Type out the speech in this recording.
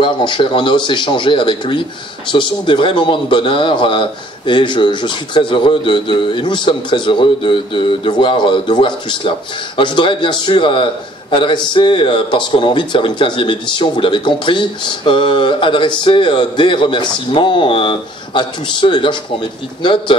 En chair, en os, échanger avec lui. Ce sont des vrais moments de bonheur et je suis très heureux et nous sommes très heureux de voir tout cela. Alors, je voudrais bien sûr adresser, parce qu'on a envie de faire une 15e édition, vous l'avez compris, adresser des remerciements à tous ceux, et là je prends mes petites notes.